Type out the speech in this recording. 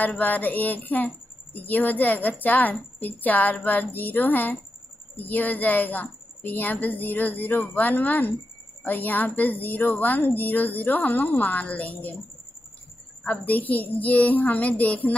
बार 1 है तो ये हो जाएगा 4, फिर 4 बार 0 है तो ये हो जाएगा, फिर यहाँ पे 0 0 1 1 और यहाँ पे 0 1 0 0 हम लोग मान लेंगे। अब देखिए ये हमें देखना।